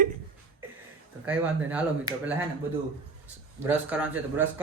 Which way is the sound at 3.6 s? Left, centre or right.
Centre.